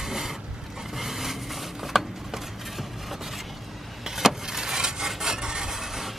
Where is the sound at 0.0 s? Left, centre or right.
Centre.